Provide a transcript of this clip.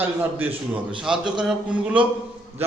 Verb দিয়ে শুরু হবে। সাহায্যকারী ভার্ব কোনগুলো?